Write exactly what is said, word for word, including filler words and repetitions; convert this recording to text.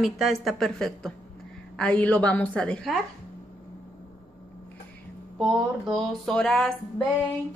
Mitad está perfecto. Ahí lo vamos a dejar por dos horas veinte.